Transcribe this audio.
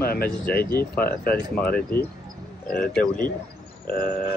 ماجد جعيدي، فارس مغربي دولي.